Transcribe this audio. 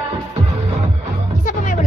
Isa pa may wala.